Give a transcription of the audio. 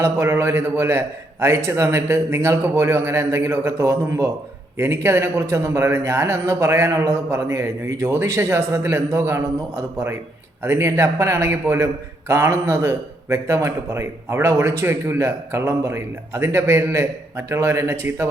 നിങ്ങളെപ്പോലുള്ളവർ ഇതുപോലെ അയച്ചു തന്നിട്ട് നിങ്ങൾക്ക് പോലും അങ്ങനെ എന്തെങ്കിലുമൊക്കെ തോന്നുമ്പോൾ എനിക്കതിനെക്കുറിച്ചൊന്നും പറയില്ല. ഞാനന്ന് പറയാനുള്ളത് പറഞ്ഞു കഴിഞ്ഞു. ഈ ജ്യോതിഷ ശാസ്ത്രത്തിൽ എന്തോ കാണുന്നു അത് പറയും. അതിന് എന്റെ അപ്പനാണെങ്കിൽ പോലും കാണുന്നത് വ്യക്തമായിട്ട് പറയും. അവിടെ ഒളിച്ചു വയ്ക്കില്ല, കള്ളം പറയില്ല. അതിന്റെ പേരിൽ മറ്റുള്ളവരെന്നെ ചീത്ത.